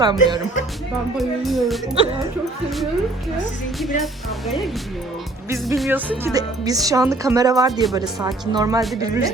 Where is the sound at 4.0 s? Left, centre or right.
Centre.